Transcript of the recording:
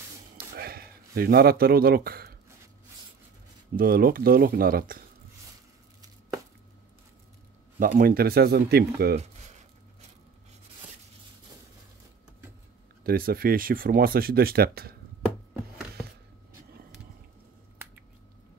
Deci n-arată rău deloc. Deloc, deloc n-arată. Dar mă interesează în timp, că trebuie să fie și frumoasă și deșteaptă.